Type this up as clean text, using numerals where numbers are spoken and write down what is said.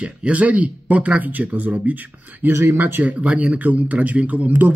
Jeżeli potraficie to zrobić, jeżeli macie wanienkę ultradźwiękową do